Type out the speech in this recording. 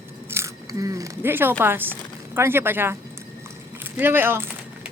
Di siya upas. Crunchy pa siya. Dili oh.